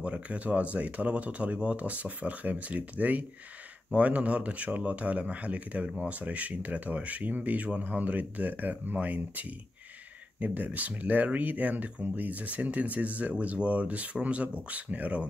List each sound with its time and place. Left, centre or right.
0.0 s speech: right